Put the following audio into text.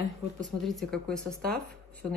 Вот посмотрите, какой состав. Все.